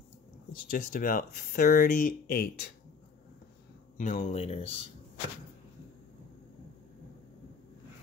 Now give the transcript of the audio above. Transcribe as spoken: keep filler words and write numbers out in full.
It's just about thirty-eight milliliters.